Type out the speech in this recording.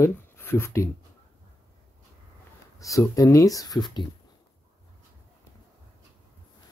15. So n is 15.